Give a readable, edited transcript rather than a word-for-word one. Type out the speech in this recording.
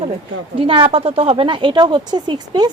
Dinner আপাতত হবে না। এটাও হচ্ছে 6 পিস।